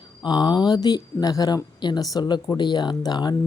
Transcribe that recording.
ஆதி நகரம் என சொல்லக்கூடிய அந்த.